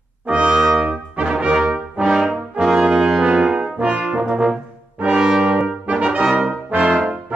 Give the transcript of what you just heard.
(no speech)